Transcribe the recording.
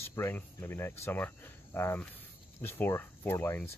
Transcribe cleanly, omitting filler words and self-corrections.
Spring, maybe next summer. Just four lines.